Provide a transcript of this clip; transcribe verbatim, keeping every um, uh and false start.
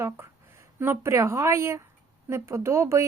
Так, напрягає, не подобається.